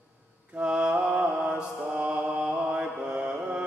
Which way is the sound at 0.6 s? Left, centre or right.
Right.